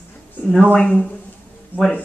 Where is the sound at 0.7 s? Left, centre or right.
Centre.